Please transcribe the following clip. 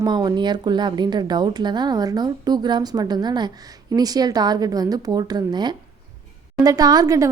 1 இயர்க்குள்ளே அப்படின்ற டவுட்டில் தான் நான் வரணும். 2 கிராம்ஸ் மட்டும்தான் நான் இனிஷியல் டார்கெட் வந்து போட்டிருந்தேன். அந்த டார்கெட்டை.